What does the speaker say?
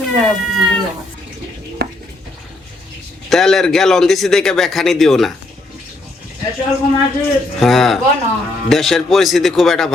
তেলের গ্যালন দিছি দেখে বেখানি দিও না। হ্যাঁ, দেশের পরিস্থিতি খুব একটা।